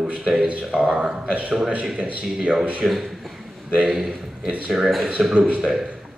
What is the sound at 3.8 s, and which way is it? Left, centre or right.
Speech, centre.